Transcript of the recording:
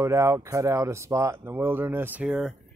Out, cut out a spot in the wilderness here.